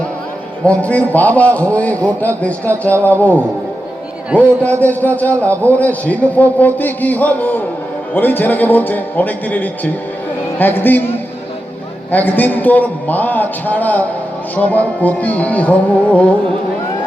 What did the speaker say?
মন্ত্রীর বাবা হয়ে গোটা দেশটা চালাবো, গোটা দেশটা চালাবো রে, শিল্পপতি কি হব। বলেই ছেলেকে বলছে, অনেক দিনের ইচ্ছে, একদিন একদিন তোর মা ছাড়া সবার পতি হব।